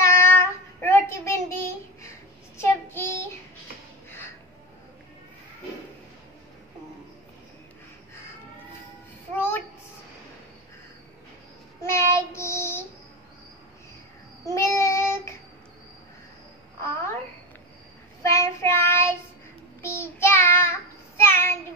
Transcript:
रोटी, भिंडी, सब्जी, fruits, Maggi, milk और French fries, pizza, sandwich.